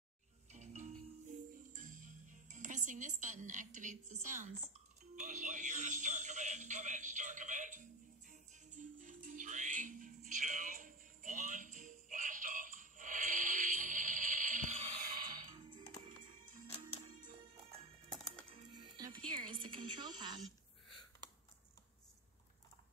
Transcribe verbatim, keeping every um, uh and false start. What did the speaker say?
Pressing this button activates the sounds. Buzz Lightyear to Star Command. Come in, Star Command. Three, two, one, blast off! And up here is the control pad.